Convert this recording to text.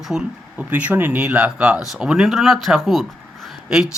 ফুল ও পিছনে নীল আকাশ। অবনীন্দ্রনাথ ঠাকুর এই।